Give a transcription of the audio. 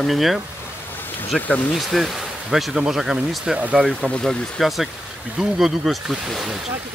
Kamienie, brzeg kamienisty, wejście do morza kamieniste, a dalej już tam oddali jest piasek i długo, długo jest płytko, słuchajcie.